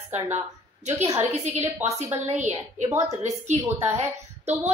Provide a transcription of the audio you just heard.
करना, जो कि हर किसी के लिए पॉसिबल नहीं है, ये बहुत रिस्की होता है। तो वो